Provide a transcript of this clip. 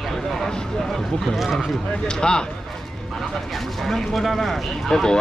我不可能上去。啊。彼无。